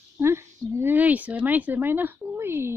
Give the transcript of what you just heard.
นะเฮ้ยสวยไหมสวยไหมเนาะอุ้ย